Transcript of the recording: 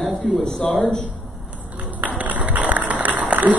Matthew with Sarge. This